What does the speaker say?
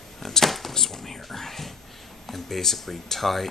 Let's get this one here and basically tie